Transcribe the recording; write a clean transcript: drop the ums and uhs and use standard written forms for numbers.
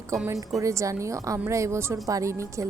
Comment করে জানিও। আমরা এবছর পারিনি খেলতে।